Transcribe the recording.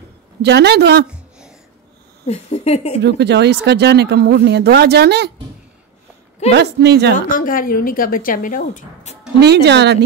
जाना है दुआ? रुक जाओ, इसका जाने का मूड नहीं है। दुआ जाना है? बस नहीं जाना। का बच्चा मेरा उठी। नहीं जा रहा।